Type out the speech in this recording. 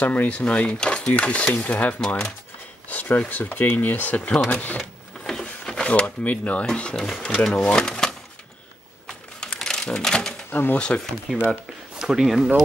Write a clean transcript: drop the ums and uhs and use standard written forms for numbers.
Some reason I usually seem to have my strokes of genius at night, or at midnight, so I don't know why. And I'm also thinking about putting an